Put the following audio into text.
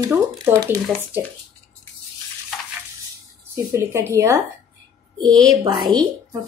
Do 13 first. So if you look at here, A by, okay.